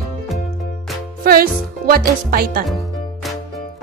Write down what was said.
First, what is Python?